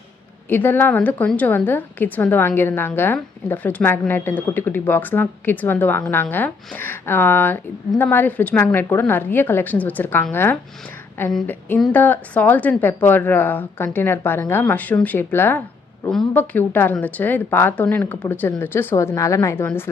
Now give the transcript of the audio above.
இதெல்லாம் வந்து கொஞ்சம் வந்து கிட்ஸ் வந்து வாங்கியிருந்தாங்க. இந்த ஃப்ரிட்ஜ் மேக்னெட், இந்த குட்டி குட்டி பாக்ஸ்லாம் கிட்ஸ் வந்து வாங்கினாங்க. இந்த மாதிரி ஃப்ரிட்ஜ் மேக்னெட் கூட நிறைய கலெக்ஷன்ஸ் வச்சுருக்காங்க. அண்ட் இந்த salt and pepper container பாருங்கள், மஷ்ரூம் ஷேப்பில் ரொம்ப க்யூட்டாக இருந்துச்சு. இது பார்த்தோன்னே எனக்கு பிடிச்சிருந்துச்சு. ஸோ அதனால நான் இது வந்து